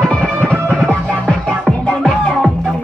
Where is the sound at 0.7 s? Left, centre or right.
Right.